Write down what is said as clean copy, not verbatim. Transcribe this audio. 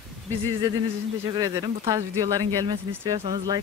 Bizi izlediğiniz için teşekkür ederim. Bu tarz videoların gelmesini istiyorsanız like